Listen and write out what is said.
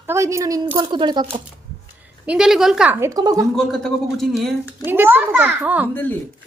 ತಗೋ ಇದ್ ನೀನು ನಿನ್ ಗೋಲ್ಕು ತೊಳಿಕ್ ಹಾಕೋ. ನಿಂದೆಲ್ಲಿ ಗೋಲ್ಕ ಎತ್ಕೊಂಬೋಗು. ನಿನ್ ಗೋಲ್ಕ ತಗೋಬೇಕು ಚಿನ್ನಿ. ನಿಂದ ಎತ್ಕೊಂಬೋಗು. ಹಾಂ. ನಿಂದಲ್ಲಿ.